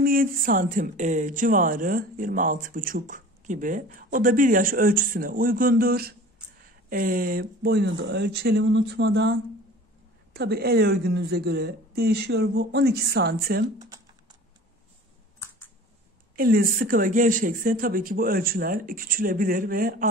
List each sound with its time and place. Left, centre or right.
0.0 s speech: right
13.7 s typing: centre
16.3 s speech: right